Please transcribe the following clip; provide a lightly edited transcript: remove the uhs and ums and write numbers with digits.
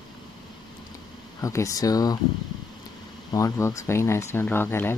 Okay, so mod works very nicely on ROG Ally.